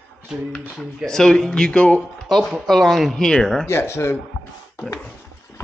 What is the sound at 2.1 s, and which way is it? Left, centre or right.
Speech, centre.